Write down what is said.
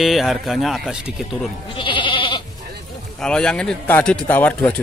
Harganya agak sedikit turun. Kalau yang ini tadi ditawar 2,5